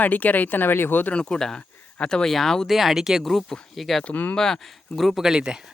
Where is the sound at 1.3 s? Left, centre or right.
Left.